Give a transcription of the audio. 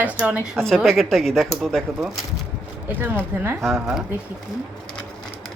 অনেক সুন্দর। আচ্ছা, প্যাকেটটা কি দেখো তো, দেখো তো। এটার মধ্যে না? হ্যাঁ হ্যাঁ। দেখি কি।